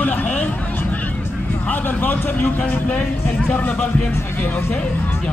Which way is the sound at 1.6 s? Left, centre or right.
Left.